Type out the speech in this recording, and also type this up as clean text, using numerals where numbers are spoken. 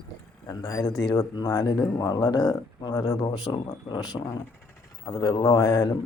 2024 വളരെ വളരെ ദോഷമുള്ള വർഷമാണ്. അത് വെള്ളമായാലും.